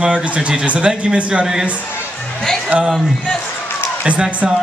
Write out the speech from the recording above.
My orchestra teacher. So thank you, Mr. Rodriguez. This next song.